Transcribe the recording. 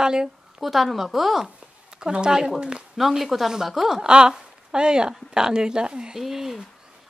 कोतार्नु भएको? नङले कोतार्नु भएको? ए।